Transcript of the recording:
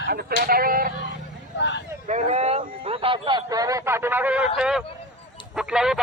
आणि तोंडावर बैल धूत असतात, त्यामुळे पाठीमागे यायचं कुठल्याही.